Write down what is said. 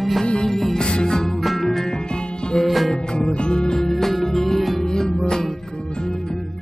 Mimisu.